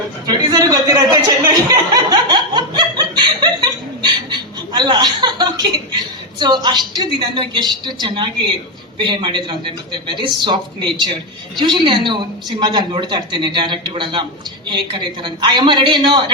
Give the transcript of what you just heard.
Producer ಗೊತ್ತಿರತ್ತೆ ಚೆನ್ನಾಗಿ ಅಲ್ಲ. Okay, so ಅಷ್ಟು ದಿನನೂ ಎಷ್ಟು ಚೆನ್ನಾಗಿ ಬಿಹೇವ್ ಮಾಡಿದ್ರು ಅಂದ್ರೆ, ಮತ್ತೆ very soft nature. Usually ನಾನು ಸಿನಿಮಾದಲ್ಲಿ ನೋಡ್ತಾ ಇರ್ತೇನೆ, ಡೈರೆಕ್ಟರ್ಗಳೆಲ್ಲ ಹೇಗೆ ಕರೀತಾರೆ, ಆ ಯಮ್ಮ ರೆಡಿ ಏನೋ.